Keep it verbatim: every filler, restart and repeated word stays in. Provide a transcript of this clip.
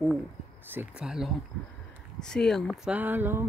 อู้เสียงฟ้าร้อง เสียงฟ้าร้อง